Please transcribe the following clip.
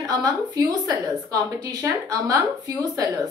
Among few sellers. Competition among few sellers.